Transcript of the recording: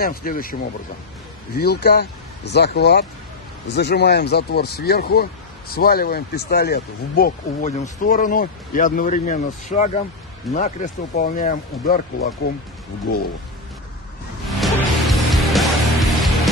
Следующим образом. Вилка, захват, зажимаем затвор сверху, сваливаем пистолет в бок, уводим в сторону и одновременно с шагом накрест выполняем удар кулаком в голову.